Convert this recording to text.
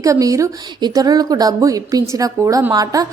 ఇక మీరు ఇతరులకు డబ్బు ఇప్పించినా కూడా మాట.